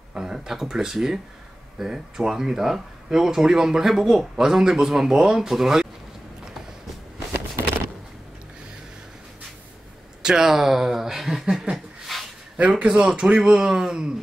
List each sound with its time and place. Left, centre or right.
0.1 s speech: centre
10.2 s speech: centre
11.7 s a sound: centre
12.5 s speech: right